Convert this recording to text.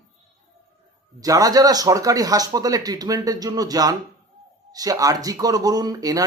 যারা যারা সরকারি হাসপাতালে ট্রিটমেন্টের জন্য যান, সে আরজিকর বলুন, এনআর।